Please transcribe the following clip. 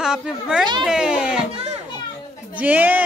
Happy birthday! Jen!